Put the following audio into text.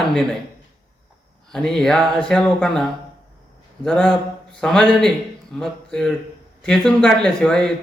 मान्य नाही. आणि ह्या अशा लोकांना जरा समाजाने मग ठेचून काढल्याशिवाय.